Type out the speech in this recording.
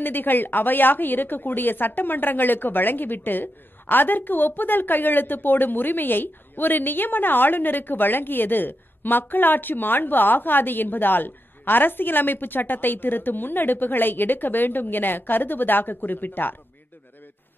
பிரதிநிதிகள் அவையாக இருக்கக்கூடிய சட்டமன்றங்களுக்கு வழங்கிவிட்டு அதற்கு ஒப்புதல் கையெழுத்து போடும் உரிமையை ஒரு நியமன ஆளுநருக்கு வழங்கியது மக்களாட்சி மாண்பு ஆகாது என்பதால் அரசியலமைப்பு சட்டத்தை திருத்தும் முன்னெடுப்புகளை எடுக்க வேண்டும் என கருதுவதாக குறிப்பிட்டார்.